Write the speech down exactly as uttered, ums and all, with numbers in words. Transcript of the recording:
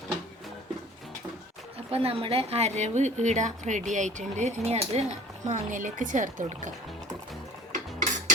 അപ്പോൾ നമ്മുടെ അരവ് ഇട റെഡി ആയിട്ടുണ്ട്. ഇനി അത് മാങ്ങയിലേക്ക് ചേർത്ത് കൊടുക്കാം.